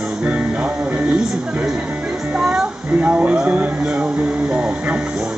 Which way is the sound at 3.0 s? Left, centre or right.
Centre.